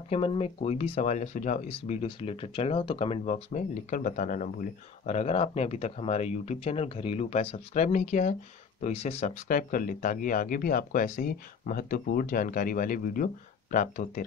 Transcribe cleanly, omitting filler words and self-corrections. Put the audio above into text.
आपके मन में कोई भी सवाल या सुझाव इस वीडियो से रिलेटेड चल रहा हो तो कमेंट बॉक्स में लिखकर बताना ना भूलें। और अगर आपने अभी तक हमारा यूट्यूब चैनल घरेलू उपाय सब्सक्राइब नहीं किया है तो इसे सब्सक्राइब कर ले, ताकि आगे भी आपको ऐसे ही महत्वपूर्ण जानकारी वाले वीडियो प्राप्त होते रहे।